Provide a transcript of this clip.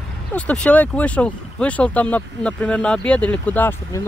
Ну, чтобы человек вышел там, например, на обед или куда, чтобы немного.